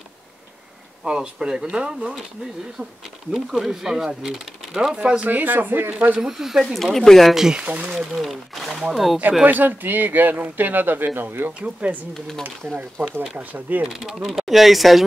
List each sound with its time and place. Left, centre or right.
1.0 s speech: centre
3.3 s speech: centre
4.9 s speech: right
5.3 s a man's voice: right
5.9 s speech: right
6.1 s speech: centre
6.7 s speech: centre
7.5 s speech: right
7.9 s speech: centre
9.4 s a man's voice: right
11.6 s speech: right
12.1 s speech: centre
12.4 s a man's voice: right
13.9 s speech: centre